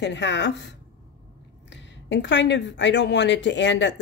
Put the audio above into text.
In half. And kind of, I don't want it to end at